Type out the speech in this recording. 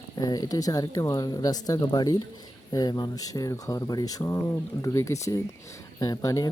এটা হচ্ছে আরেকটা রাস্তা বাড়ির, মানুষের ঘর বাড়ি সব ডুবে গেছে পানি।